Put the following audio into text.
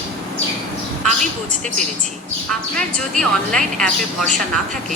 আমি বুঝতে পেরেছি। আপনার যদি অনলাইন অ্যাপে ভরসা না থাকে।